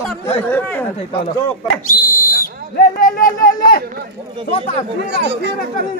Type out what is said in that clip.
Le le le le le. Sawtah sirah sir atangin.